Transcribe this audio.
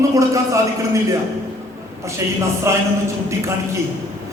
കൊടുക്കാൻ സാധിക്കണമെന്നില്ല. പക്ഷെ ഈ നസ്രായനൊന്ന് ചൂണ്ടിക്കാണിക്കേ.